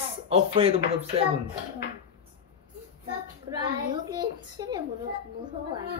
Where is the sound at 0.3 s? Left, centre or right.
Centre.